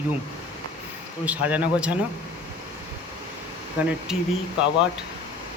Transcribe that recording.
Room পুরো সাজানো গোছানো। এখানে টিভি, কাবার্ড।